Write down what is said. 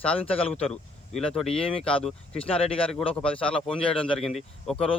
సాధించగలుగుతారు. వీళ్ళతోటి ఏమీ కాదు. కృష్ణారెడ్డి గారికి కూడా ఒక 10 సార్లు ఫోన్ చేయడం జరిగింది. ఒక్కరోజు.